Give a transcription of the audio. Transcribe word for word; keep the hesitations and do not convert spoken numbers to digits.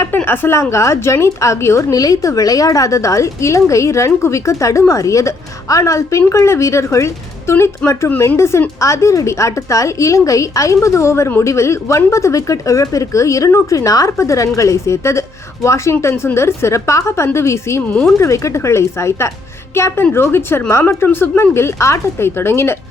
Captain அசலாங்கா, Janith ஆகியோர் நிலைத்து விளையாடாததால் இலங்கை run குவிக்க தடுமாறியது. ஆனால் பின்கள வீரர்கள் துனித் மற்றும் மெண்டிஸின் அதிரடி ஆட்டத்தால் இலங்கை ஐம்பது ஓவர் முடிவில் ஒன்பது விக்கெட் இழப்பிற்கு இருநூற்றி நாற்பது ரன்களை சேர்த்தது. வாஷிங்டன் சுந்தர் சிறப்பாக பந்து வீசி மூன்று விக்கெட்டுகளை சாய்த்தார். கேப்டன் ரோஹித் சர்மா மற்றும் சுப்மன் கில் ஆட்டத்தை தொடங்கினர்.